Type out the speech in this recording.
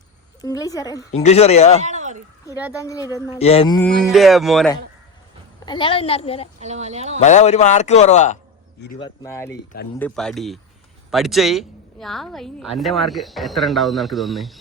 English അറിയാം. English അറിയാ? 25-ൽ 24. എന്റെ മോനെ. മലയാളം എന്നെ അറിഞ്ഞുതരാം. മല ഒരു മാർക്ക് കുറവാ. 24. കണ്ട് പഠിച്ചോയി. ഞാൻ അന്റെ മാർക്ക് എത്ര ഉണ്ടാവും നിനക്ക് തോന്നുന്നു?